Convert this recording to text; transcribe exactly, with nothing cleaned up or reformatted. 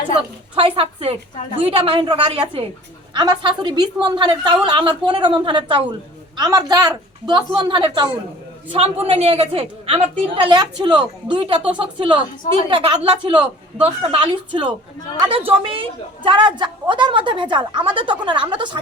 ছিল ছয় সাত সেট, দুইটা মাহিন্দ্র গাড়ি আছে। আমার শাশুড়ি বিশ মন ধানের চাউল, আমার পনেরো মন ধানের চাউল, আমার যার দশ মন ধানের চাউল সম্পূর্ণ নিয়ে গেছে। আমার তিনটা ল্যাব ছিল, দুইটা তোষক ছিল, তিনটা গাদলা ছিল, দশটা বালিশ ছিল। তাদের জমি যারা যা- ওদের মধ্যে ভেজাল, আমাদের তো কোনো না, আমরা তো।